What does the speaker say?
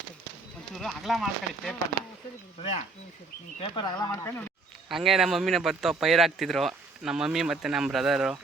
ಒಂಚೂರು ಅಗಲ ಮಾಡ್ಕೊಳ್ಳಿ ಪೇಪರ್ನ, ಸರಿಯಾ? ಪೇಪರ್ ಅಗಲ ಮಾಡ್ಕೊಂಡು. ಹಂಗೆ ನಮ್ಮ ಮಮ್ಮಿನ ಬತ್ತು ಪೈರು ಹಾಕ್ತಿದ್ರು, ನಮ್ಮ ಮಮ್ಮಿ ಮತ್ತು ನಮ್ಮ ಬ್ರದರು.